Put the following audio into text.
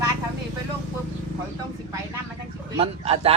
ลาแถวนี้ไปลงปุ๊บข่อยต้องสิไปนำมันจังสิ มันอาจารย์